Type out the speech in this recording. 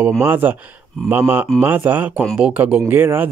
Mama Martha Kwamboka Gongera.